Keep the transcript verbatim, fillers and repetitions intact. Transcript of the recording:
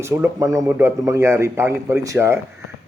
Sulok man mo at mangyari, pangit pa rin siya.